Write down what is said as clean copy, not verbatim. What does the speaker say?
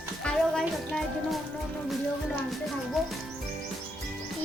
আরও গাইস, আপনাদের জন্য অন্য অন্য ভিডিওগুলো আনতে থাকবো।